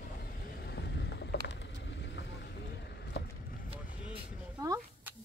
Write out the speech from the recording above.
ها؟